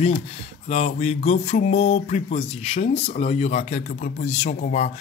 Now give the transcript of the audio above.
Alors, we go through more prepositions. Alors, il y aura quelques prépositions qu'on va